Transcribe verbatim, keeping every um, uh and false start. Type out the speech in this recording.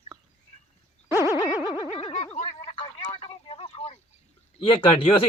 એ કંઢિયો છે.